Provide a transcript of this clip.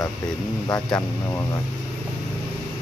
Biển lá chanh mọi người.